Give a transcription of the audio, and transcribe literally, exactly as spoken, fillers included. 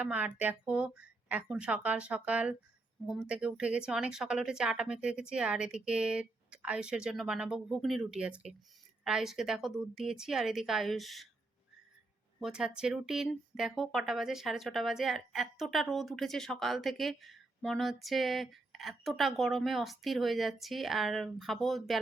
আর দেখো এখন সকাল সকাল ঘুম থেকে উঠে গেছি, অনেক সকালে উঠেছি, আটা মেখে রেখেছি। আর এদিকে আয়ুষের জন্য বানাবো ঘুগনি রুটি আজকে। আর আয়ুষকে দেখো দুধ দিয়েছি, আর এদিকে আয়ুষ গোছাচ্ছে রুটিন। দেখো কটা বাজে, সাড়ে ছটা বাজে। আর এতটা রোদ উঠেছে সকাল থেকে, মনে হচ্ছে এতটা গরমে অস্থির হয়ে যাচ্ছি। আর ভাবো।